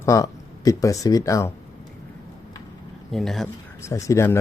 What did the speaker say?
ก็ปิดเปิดสวิตช์เอา นี่นะครับสายสีดำ